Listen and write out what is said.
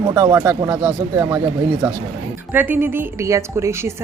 मोठा वाटा कोणाचा असेल तर या माझ्या बहिणीचा असणार आहे. प्रतिनिधी रियाज कुरेशी.